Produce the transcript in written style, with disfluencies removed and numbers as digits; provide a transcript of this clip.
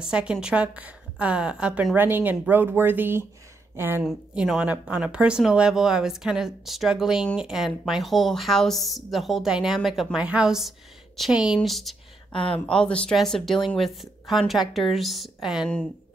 Second truck up and running and roadworthy. And, you know, on a personal level, I was kind of struggling, and my whole house, the whole dynamic of my house changed. All the stress of dealing with contractors and